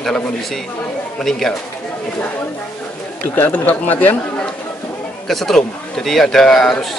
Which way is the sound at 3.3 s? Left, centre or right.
Left.